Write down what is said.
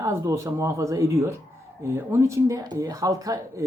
Az da olsa muhafaza ediyor. Onun için de halka